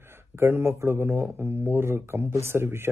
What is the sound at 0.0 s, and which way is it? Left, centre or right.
Speech, right.